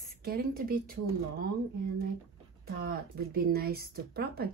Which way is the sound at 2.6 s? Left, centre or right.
Right.